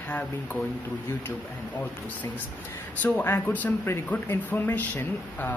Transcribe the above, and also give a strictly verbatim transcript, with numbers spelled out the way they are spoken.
Have been going through YouTube and all those things. So I got some pretty good information uh,